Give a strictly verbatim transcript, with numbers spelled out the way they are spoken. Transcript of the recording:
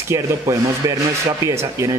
Izquierdo podemos ver nuestra pieza y en el